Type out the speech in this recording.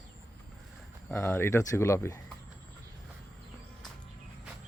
আর এটা হচ্ছে গোলাপি।